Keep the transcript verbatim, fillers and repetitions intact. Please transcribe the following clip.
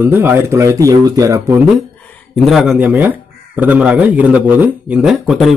வந்து ஆயிரத்தி தொள்ளாயிரத்தி எழுபத்தி ஆறு. அப்போ வந்து இந்திரா காந்தி அம்மையார் பிரதமராக இருந்தபோது இந்த கொத்தடி.